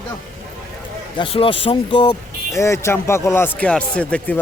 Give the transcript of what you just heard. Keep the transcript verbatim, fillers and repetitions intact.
আসলে অসংখ্য চাম্পা কলা আজকে আসছে দেখতে।